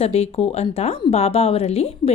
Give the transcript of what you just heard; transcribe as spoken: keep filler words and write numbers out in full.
ಬೇಕು ಅಂತ ಬಾಬಾ ಅವರಲ್ಲಿ.